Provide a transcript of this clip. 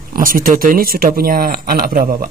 Mas Widodo ini sudah punya anak berapa, Pak?